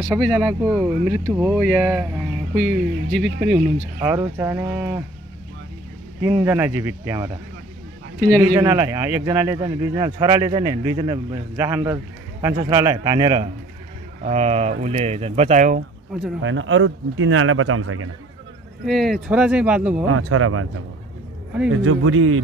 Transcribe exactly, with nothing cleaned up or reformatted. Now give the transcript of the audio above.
सबैजनाको मृत्यु भयो या कोही जीवित पनि हुनुहुन्छ? अरू चाहिँ तिनजना जीवित त्यहाँबाट। तिनजना दुईजनालाई, एकजनाले चाहिँ दुईजना छोराले चाहिँ नि दुईजना जहान र कान्छो छोरालाई तानेर उसले चाहिँ बचायो। हजुर। होइन, अरू तिनजनालाई बचाउन सकेन। ए, छोरा चाहिँ बाँच्नुभयो? छोरा बाँच्नुभयो। अनि जो बुढी।